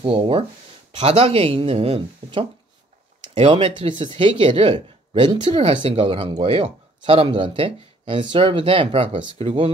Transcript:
Floor. 바닥에 있는, 그렇죠? 에어 매트리스 3개를 렌트를 할 생각을 한 거예요. 사람들한테. And serve them breakfast. 그리고